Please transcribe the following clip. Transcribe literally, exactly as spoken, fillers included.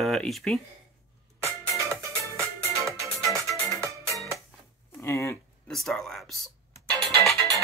Uh, H P. And the Star Labs.